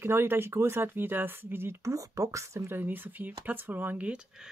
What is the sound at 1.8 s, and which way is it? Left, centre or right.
Speech, right.